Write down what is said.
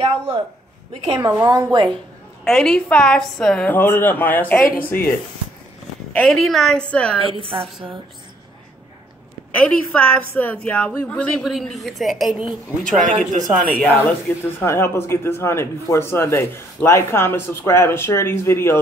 Y'all look, we came a long way. 85 subs. Hold it up, Maya, so they can see it. 89 subs. 85 subs. 85 subs, y'all. We really, really need to get to 80. We trying to get this 100, y'all. Let's get this 100. Help us get this 100 before Sunday. Like, comment, subscribe, and share these videos.